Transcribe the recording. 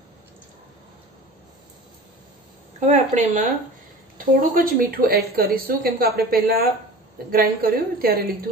હવે આપણે એમાં થોડુંક જ મીઠું એડ કરીશું, કેમ કે આપણે પહેલાં ગ્રાઇન્ડ કર્યું ત્યારે લીધું.